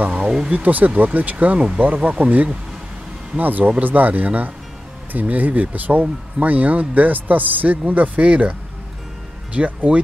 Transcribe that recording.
Salve, torcedor atleticano, bora voar comigo nas obras da Arena MRV. Pessoal, manhã desta segunda-feira, dia 8.